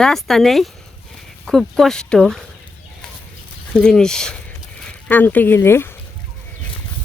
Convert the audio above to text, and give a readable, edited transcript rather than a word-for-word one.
রাস্তা নেই, খুব কষ্ট জিনিস আনতে গেলে।